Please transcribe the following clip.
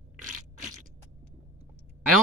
I don't